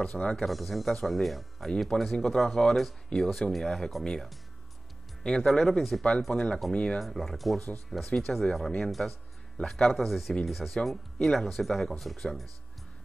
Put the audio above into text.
Personal que representa a su aldea. Allí pone 5 trabajadores y 12 unidades de comida. En el tablero principal ponen la comida, los recursos, las fichas de herramientas, las cartas de civilización y las losetas de construcciones.